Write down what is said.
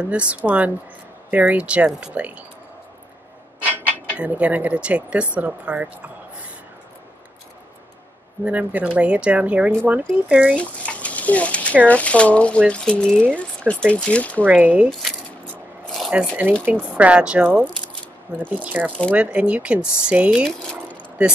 And this one very gently. And again, I'm going to take this little part off. And then I'm going to lay it down here. And you want to be very careful with these because they do break. As anything fragile, you want to be careful with. And you can save this.